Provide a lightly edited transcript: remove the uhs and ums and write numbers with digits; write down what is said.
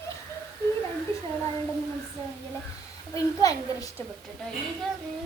ഈ രണ്ട് ഷേഡായതുകൊണ്ടൊന്നും മനസ്സിലാവില്ലേ. അപ്പോൾ എനിക്ക് ഭയങ്കര ഇഷ്ടപ്പെട്ടു കേട്ടോ ഇത്.